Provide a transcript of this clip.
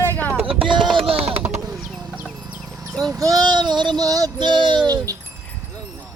Shankar Har Mahadev.